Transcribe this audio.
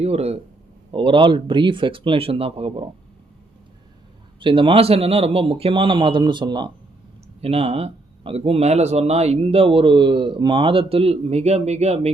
ஒரு overall brief explanation தான் பார்க்க போகிறோம். ஸோ இந்த மாதம் என்னென்னா ரொம்ப முக்கியமான மாதம்னு சொல்லலாம். ஏன்னா அதுக்கும் மேலே சொன்னால் இந்த ஒரு மாதத்தில் மிக மிக மிக.